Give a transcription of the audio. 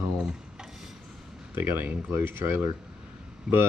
Home. They got an enclosed trailer. But